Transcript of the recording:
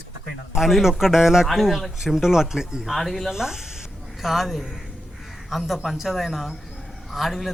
అనిల్ ఒక్క డైలాగ్కు చెమటలు అట్లే ఇక. ఆడవిళ్ళ కాదే, అంత పంచదైనా ఆడవిల.